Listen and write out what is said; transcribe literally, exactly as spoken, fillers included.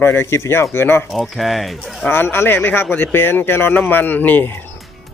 เดี๋ยวคลิปสิยาวเกินเนาะ Okay. อันอันแรกเลยครับก็จะเป็นแกลลอนน้ำมันนี่